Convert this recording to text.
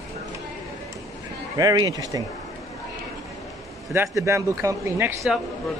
Very interesting. So that's the Bamboo Company. Next up, we're